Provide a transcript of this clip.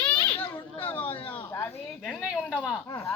உண்டவாயா? வெண்ணெய் உண்டவா?